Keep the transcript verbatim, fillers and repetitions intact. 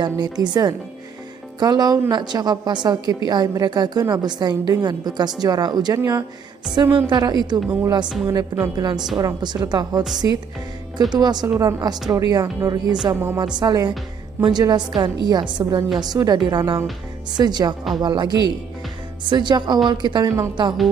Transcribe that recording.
Netizen. Kalau nak cakap pasal K P I, mereka kena bersaing dengan bekas juara, ujarnya. Sementara itu, mengulas mengenai penampilan seorang peserta Hot Seat, Ketua Saluran Astro Ria Norhiza Muhammad Saleh menjelaskan ia sebenarnya sudah diranang sejak awal lagi. Sejak awal kita memang tahu.